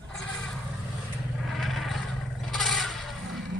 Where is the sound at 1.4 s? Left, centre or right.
Centre.